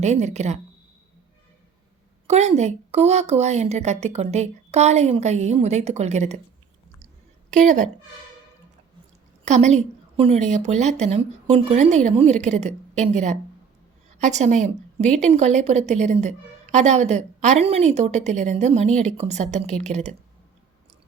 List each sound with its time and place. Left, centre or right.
0.0 s a woman's voice: right
2.2 s a woman's voice: right
7.5 s a woman's voice: right
9.4 s a woman's voice: right